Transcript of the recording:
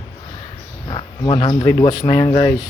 100 watts na yan guys.